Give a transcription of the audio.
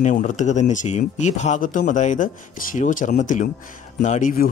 ഉണർത്തുക തന്നെ ചെയ്യും. ഈ ഭാഗത്തും, അതായത് ശിരോചർമ്മത്തിലും നാഡീവ്യൂഹ